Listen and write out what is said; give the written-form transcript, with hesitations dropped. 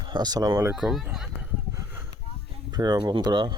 আসসালামু আলাইকুম প্রিয় বন্ধুরা।